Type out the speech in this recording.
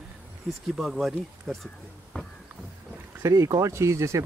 इसकी बागवानी कर सकते हैं। सर एक और चीज़, जैसे।